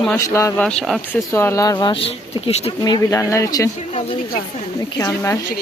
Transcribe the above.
Kumaşlar var, aksesuarlar var. Dikiş dikmeyi bilenler için mükemmel.